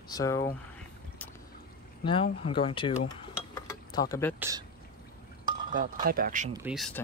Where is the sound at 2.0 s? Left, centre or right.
Centre.